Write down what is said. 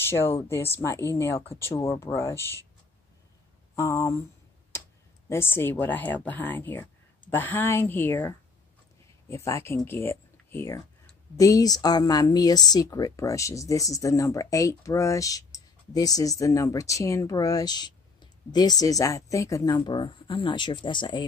Show this, my Enailcouture brush. Let's see what I have behind here. Behind here, if I can get here, these are my Mia Secret brushes. This is the number 8 brush. This is the number 10 brush. This is, I think, a number, I'm not sure if that's an 8.